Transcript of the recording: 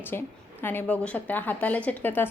आणि बघू शकता हाताला चिटकत.